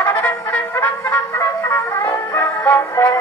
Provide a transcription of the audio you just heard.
(no speech)